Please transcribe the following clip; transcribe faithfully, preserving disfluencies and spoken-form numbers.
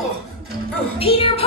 Peter.